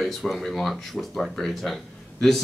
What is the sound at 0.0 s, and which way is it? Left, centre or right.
A man's voice, centre.